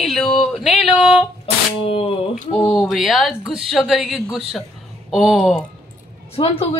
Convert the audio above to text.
नीलू नीलू। ओ भैया गुस्सा करेगी गुस्सा। ओ। सुन तो।